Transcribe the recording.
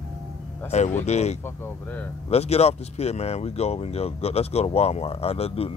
Hey, well, dig. Fuck over there. Let's get off this pier, man. We go over and go. Let's go to Walmart. I do.